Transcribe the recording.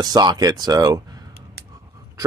Socket, so.